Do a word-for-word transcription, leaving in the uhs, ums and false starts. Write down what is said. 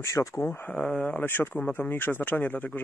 W środku, ale w środku ma to mniejsze znaczenie, dlatego że